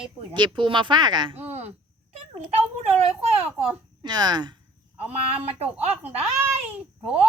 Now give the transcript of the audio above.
เก็บภูมาฟากอ่ะ อืมถ้าลุงเต้าพูดอะไรค่อยเอาก่อน เออ เอามาจกออกได้โถ